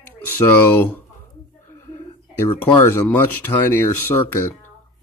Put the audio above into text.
So it requires a much tinier circuit.